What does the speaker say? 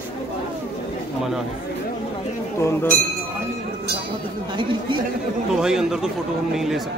मना है। तो अंदर तो भाई अंदर तो फ़ोटो हम नहीं ले सकते।